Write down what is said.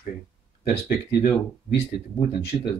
Perspektyviau vystyti būtent šitas.